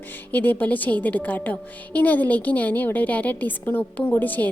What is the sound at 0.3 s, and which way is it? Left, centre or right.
A woman's voice, left.